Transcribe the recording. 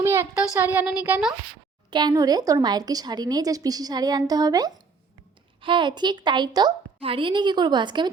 তুমি একটাও শাড়ি আনোনি কেন? কেন রে, তোর মায়ের কি শাড়ি নেই যে পিসি শাড়ি আনতে হবে? হ্যাঁ ঠিক তাই তো। শাড়ি এনে কি করবো আজকে আমি?